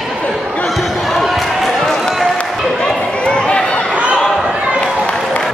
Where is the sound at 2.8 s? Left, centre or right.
Centre.